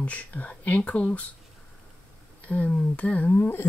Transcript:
Ankles, and then